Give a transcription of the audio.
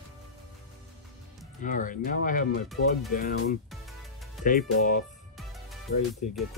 All right, now I have my plug down, tape off, ready to get